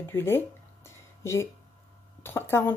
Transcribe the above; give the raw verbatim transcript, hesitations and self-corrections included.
Du lait. J'ai quarante.